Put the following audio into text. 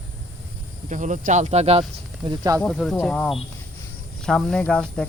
এটা হলো চালতা গাছ, ওই যে চালতা ধরেছে। আম সামনে গাছ।